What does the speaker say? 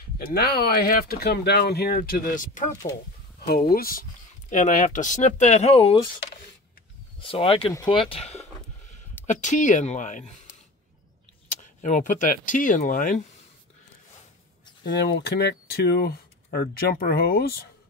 And now I have to come down here to this purple hose, and I have to snip that hose so I can put a T in line. And we'll put that T in line, and then we'll connect to our jumper hose.